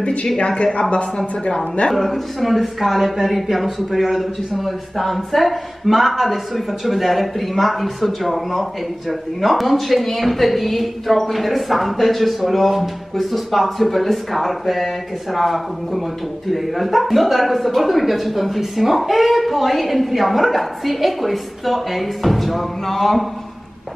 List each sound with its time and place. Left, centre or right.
0.0 s a woman's voice: left
2.0 s speech: centre